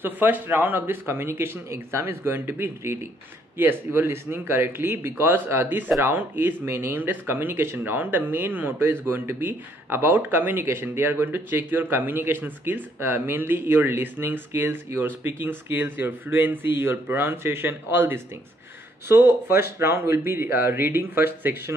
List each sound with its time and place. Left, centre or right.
0.0 s a man's voice: right